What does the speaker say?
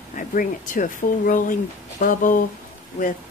I bring it to a full rolling bubble with